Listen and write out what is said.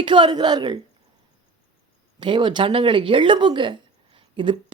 வருகிறார்கள். தேவ ஜனங்களை எழும்புங்க. இது.